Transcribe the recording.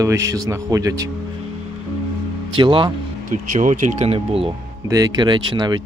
Кладовищі знаходять тіла, тут чого тільки не було. Деякі речі навіть.